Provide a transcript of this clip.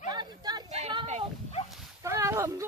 Találom.